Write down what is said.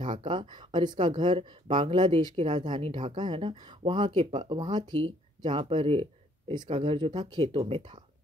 ढाका। और इसका घर बांग्लादेश की राजधानी ढाका है ना, वहाँ थी, जहाँ पर इसका घर जो था खेतों में था।